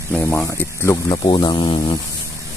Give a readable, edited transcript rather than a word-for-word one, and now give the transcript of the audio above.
May mga itlog na po ng